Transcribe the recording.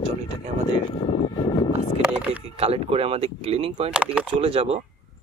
চলো এটাকে আমাদের আজকে একে একে কালেক্ট করে আমাদের ক্লিনিং পয়েন্টের দিকে চলে যাব।